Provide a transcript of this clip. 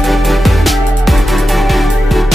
(no speech)